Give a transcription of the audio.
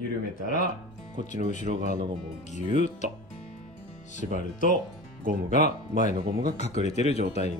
緩めたら、こっちの後ろ側のゴムをギューッと縛ると、前のゴムが隠れてる状態に。